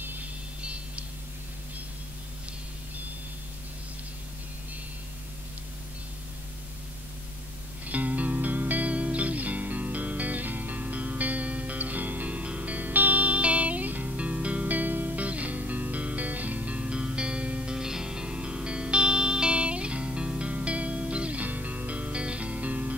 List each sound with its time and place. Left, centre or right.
0.0 s music: right
0.6 s a sound: right
7.8 s music: right
14.1 s music: right
16.8 s music: right
21.4 s music: right